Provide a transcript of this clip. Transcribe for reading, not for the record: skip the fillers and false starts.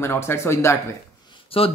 Outside. So in that way. So.